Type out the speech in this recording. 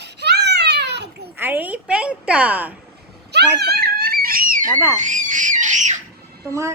আর এই প্যান্টটা বাবা তোমার।